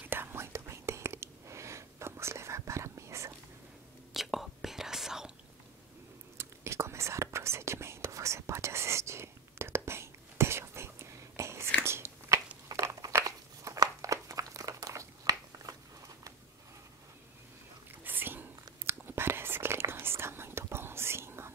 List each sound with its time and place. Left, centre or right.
0.0 s whispering: right
4.1 s whispering: centre
6.3 s whispering: right
11.8 s biting: right
12.7 s crumpling: right
18.0 s whispering: right